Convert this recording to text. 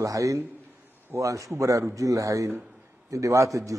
Lahayn oo aan isku baraarujin lahayn in dhibaata jirto.